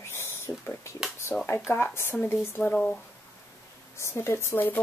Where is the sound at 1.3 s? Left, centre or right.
Centre.